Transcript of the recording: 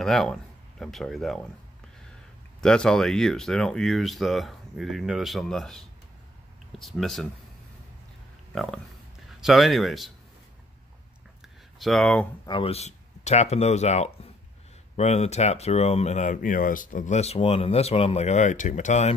And that one. I'm sorry, that one. That's all they use. They don't use the, you notice on the, it's missing that one. So anyways, so I was tapping those out, running the tap through them, and I, you know, I was this one and this one, I'm like, all right, take my time.